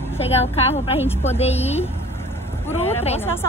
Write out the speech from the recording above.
Chegar o carro pra gente poder ir pro treino.